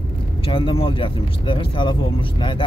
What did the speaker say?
Kəndə mal gətirmişdilər, tələf olmuşdu, nə idi?